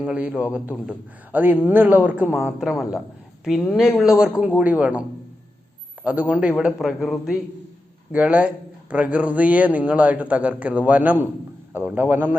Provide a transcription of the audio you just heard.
ഈ ലോകത്തുണ്ട്. അത് ഇന്നുള്ളവർക്ക് മാത്രമല്ല, പിന്നെയുള്ളവർക്കും കൂടി വേണം. അതുകൊണ്ട് ഇവിടെ പ്രകൃതിയെ നിങ്ങളായിട്ട് തകർക്കരുത്. വനം, അതുകൊണ്ടാണ് വനം.